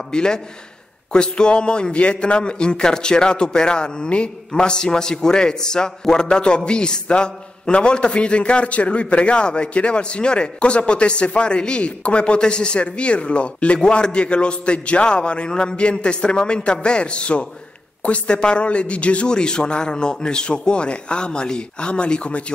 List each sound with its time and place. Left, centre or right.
0.1 s a man's voice: centre